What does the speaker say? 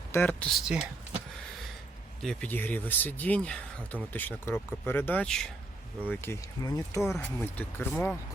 Тертості. Є підігріви сидінь, автоматична коробка передач, великий монітор, мультикермо.